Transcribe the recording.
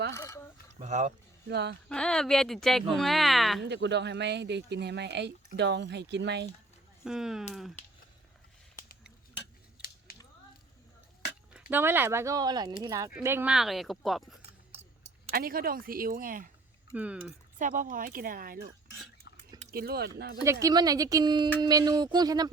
มะพร้าว เหรอ เออเบียร์ติดใจกุ้งอ่ะ เดี๋ยวกูดองให้ไหมเดี๋ยวกินให้ไหมไอ้ดองให้กินไหม อืมดองไว้หลายวันก็อร่อยนะที่รัก เด้งมากเลยกรอบ อันนี้เขาดองซีอิ๊วไง ๆอืม แซ่บพอให้กินอะไรลูก กินรวดหน้า อยากกินวันไหนจะกินเมนูกุ้งแช่น้ำ